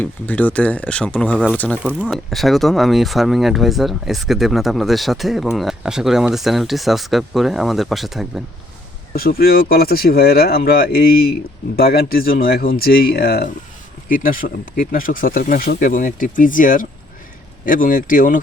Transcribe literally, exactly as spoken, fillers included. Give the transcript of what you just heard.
ভিডিওতে সম্পূর্ণভাবে আলোচনা করব। স্বাগতম, আমি farming adviser S K Debnath আপনাদের সাথে, এবং আশা করি আমাদের চ্যানেলটি সাবস্ক্রাইব করে আমাদের পাশে থাকবেন। সুপ্রিয় কলা চাষি ভাইয়েরা, আমরা এই বাগানটির জন্য এখন যেই কীটনাশক কীটনাশক ছত্রাকনাশক এবং একটি পিজিআর এবং একটি অনু।